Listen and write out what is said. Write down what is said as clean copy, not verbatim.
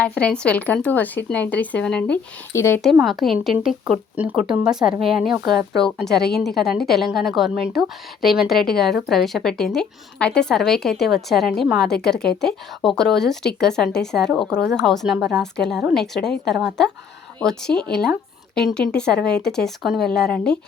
Hi friends, welcome to Varshith 937 అండి. ఇదైతే మాకు ఇంటింటి కుటుంబ సర్వే అని ఒక జరిగింది కదండి. తెలంగాణ గవర్నమెంట్ రేవంత్ రెడ్డి గారు ప్రవేశపెట్టింది. అయితే సర్వేకి అయితే వచ్చారండి మా దగ్గరికి. అయితే ఒకరోజు స్టిక్కర్స్ అంటేశారు, ఒకరోజు హౌస్ నెంబర్ రాసుకెళ్లారు. నెక్స్ట్ డే తర్వాత వచ్చి ఇలా ఇంటింటి సర్వే అయితే చేసుకొని వెళ్ళారండి.